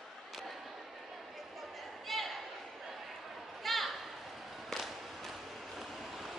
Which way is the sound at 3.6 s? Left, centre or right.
Centre.